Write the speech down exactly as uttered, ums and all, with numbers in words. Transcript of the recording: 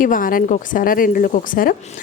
వారానికి ఒకసారి, రెండు రోజులకు ఒకసారి.